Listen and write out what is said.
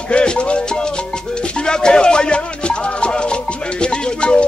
Ibe ke kwe ye.